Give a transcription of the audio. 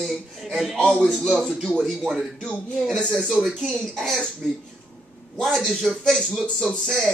And always loved to do what he wanted to do. Yeah. And it says, so the king asked me, why does your face look so sad?